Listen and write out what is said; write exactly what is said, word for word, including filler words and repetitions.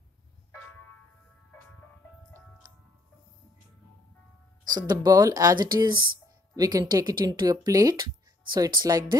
So the ball as it is, we can take it into a plate. So it's like this.